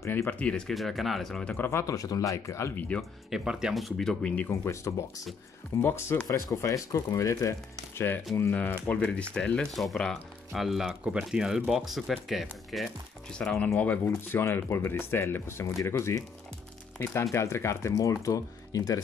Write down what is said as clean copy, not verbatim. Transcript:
Prima di partire iscrivetevi al canale se non l'avete ancora fatto, lasciate un like al video e partiamo subito quindi con questo box. Un box fresco fresco, come vedete c'è un polvere di stelle sopra alla copertina del box, perché? Perché ci sarà una nuova evoluzione del polvere di stelle, possiamo dire così, e tante altre carte molto interessanti.